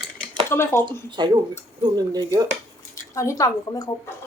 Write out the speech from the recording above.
ก็ไม่ครบ ใส่ลูกลูกหนึ่งเยอะ ตอนที่ตอบอยู่ก็ไม่ครบ